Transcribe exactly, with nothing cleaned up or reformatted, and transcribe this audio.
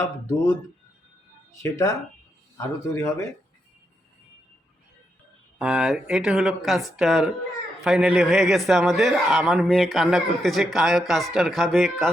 দুধ, সেটা আরও তৈরি হবে। আর এটা হলো কাস্টার্ড, ফাইনালি হয়ে গেছে আমাদের। আমার মেয়ে কান্না করতেছে, কাস্টার্ড খাবে।